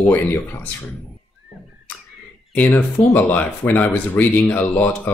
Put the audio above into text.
Or in your classroom. In a former life, when I was reading a lot